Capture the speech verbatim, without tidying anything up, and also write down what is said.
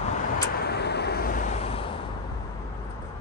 (no speech)